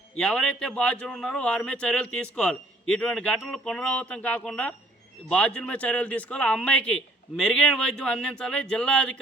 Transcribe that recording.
ఎవరైతే బాధ్యులు ఉన్నారో వారి మీద చర్యలు తీసుకోవాలి. ఇటువంటి ఘటనలు పునరావృతం కాకుండా బాధ్యుల మీద చర్యలు తీసుకోవాలి. ఆ అమ్మాయికి మెరుగైన వైద్యం అందించాలి. జిల్లా అధికారులు.